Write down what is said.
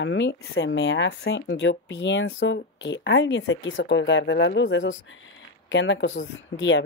A mí se me hace, yo pienso que alguien se quiso colgar de la luz, de esos que andan con sus diablitos.